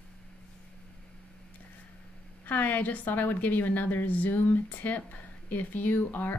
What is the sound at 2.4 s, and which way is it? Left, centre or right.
Speech, left.